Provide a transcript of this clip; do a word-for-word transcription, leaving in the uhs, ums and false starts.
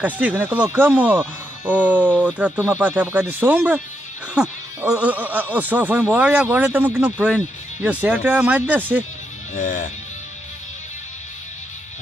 Castigo, né? Colocamos o trator mais para trás por causa de sombra. O, o, o sol foi embora e agora estamos aqui no plano. E o certo era mais de descer. É.